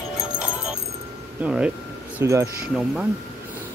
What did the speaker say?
Alright, so we got Snowman.